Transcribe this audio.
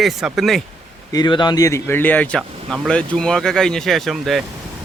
അപ്പം ഇന്നേ 20-ാം തീയതി വെള്ളിയാഴ്ച നമ്മൾ ജുമുഅ ഒക്കെ കഴിഞ്ഞ ശേഷം ദേ